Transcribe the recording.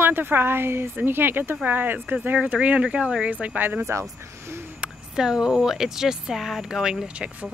Want the fries and you can't get the fries because they're 300 calories like by themselves. So it's just sad going to Chick-fil-A.